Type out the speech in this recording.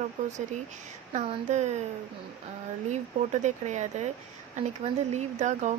சரி, நான் வந்து லீவ் போட்டதே கிடையாது. அன்றைக்கி வந்து லீவ் தான்.